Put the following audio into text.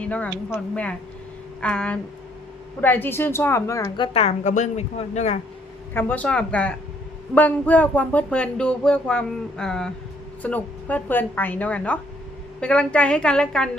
เนาะค่ะคุณพ่อคุณแม่ ผู้ใดที่ชื่นชอบเนาะค่ะก็ตามก็เบิ่งไปก่อนเนาะค่ะคำว่าชอบก็ เบิ่งเพื่อความเพลิดเพลินดูเพื่อความ สนุกเพลิดเพลินไปเนาะค่ะเนาะเป็นกำลังใจให้กันและกัน